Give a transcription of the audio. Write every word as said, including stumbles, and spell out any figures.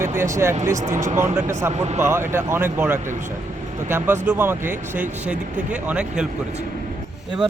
এসে অ্যাটলিস্ট তিনশো পাউন্ডের একটা সাপোর্ট পাওয়া, এটা অনেক বড় একটা বিষয়। তো ক্যাম্পাস গ্রুপ আমাকে সেই সেই দিক থেকে অনেক হেল্প করেছে। এবার।